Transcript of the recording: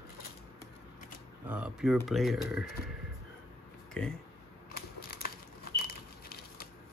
Pure player. Okay.